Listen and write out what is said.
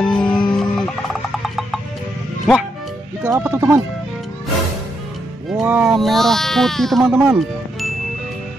Wah, itu apa teman-teman? Wah, merah putih teman-teman.